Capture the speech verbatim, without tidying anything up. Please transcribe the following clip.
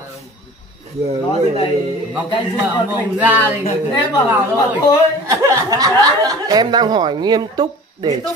Nó thế này nó cái mồm ra thì em vào thôi. Em đang hỏi nghiêm túc để.